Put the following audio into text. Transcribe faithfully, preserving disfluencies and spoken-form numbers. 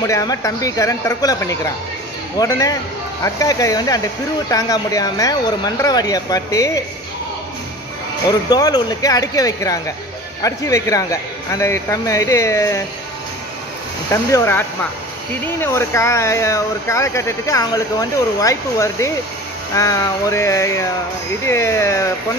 முடியாமல் தம்பிக்காரன் தற்கொலை பண்ணிக்கிறான். உடனே அக்கா கை வந்து அந்த பிரிவு தாங்க முடியாமல் ஒரு மந்திரவாதியை பார்த்து ஒரு டோல் உள்ளுக்கு அடிக்க வைக்கிறாங்க, அடித்து வைக்கிறாங்க. அந்த தம்பி இது தம்பி ஒரு ஆத்மா. திடீர்னு ஒரு கா ஒரு காலகட்டத்துக்கு அவங்களுக்கு வந்து ஒரு வாய்ப்பு வருது. ஒரு இது பொண்ணு.